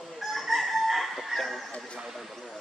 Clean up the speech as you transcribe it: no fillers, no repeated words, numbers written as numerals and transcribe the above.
ទុកចាំឲ្យវាឡើងបានប៉ុណ្ណា។